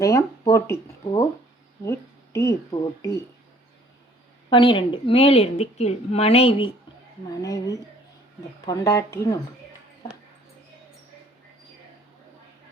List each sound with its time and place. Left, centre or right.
0.0 s speech: centre
4.4 s a woman's voice: left